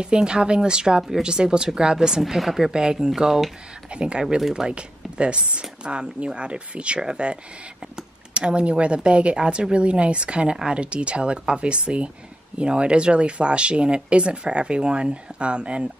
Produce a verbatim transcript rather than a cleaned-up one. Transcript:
I think having the strap, you're just able to grab this and pick up your bag and go. I think I really like this um, new added feature of it. And when you wear the bag, it adds a really nice kind of added detail. Like obviously, you know, it is really flashy and it isn't for everyone. Um, and